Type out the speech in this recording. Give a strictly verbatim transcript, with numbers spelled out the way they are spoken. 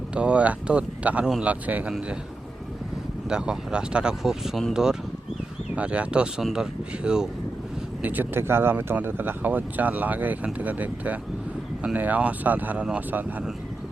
তো এত দারুণ লাগছে এখানে যে দেখো রাস্তাটা খুব সুন্দর আর এত সুন্দর ভিউ। নিচের থেকে আরও আমি তোমাদেরকে দেখাবো যা লাগে এখান থেকে দেখতে, মানে অসাধারণ অসাধারণ।